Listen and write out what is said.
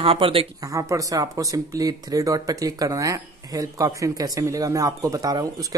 यहाँ पर देखिए, यहाँ पर से आपको सिंपली 3 डॉट पर क्लिक करना है। हेल्प का ऑप्शन कैसे मिलेगा मैं आपको बता रहा हूँ। उसके